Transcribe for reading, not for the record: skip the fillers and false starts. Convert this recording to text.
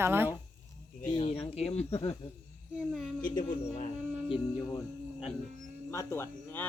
จี่หนังเค็ม กินอยู่พุ่นบ่มา กินอยู่พุ่น. อันมาตรวจงา